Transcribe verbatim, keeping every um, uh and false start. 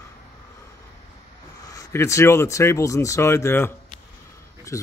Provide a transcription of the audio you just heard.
You can see all the tables inside there, which is